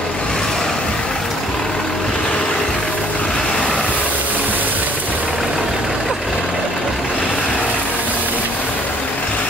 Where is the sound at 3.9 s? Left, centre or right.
Left.